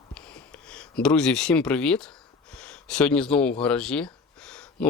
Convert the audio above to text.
Друзі, всім привіт! Сьогодні знову в гаражі. Ну,